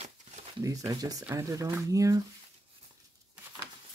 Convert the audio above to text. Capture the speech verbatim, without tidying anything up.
These I just added on here.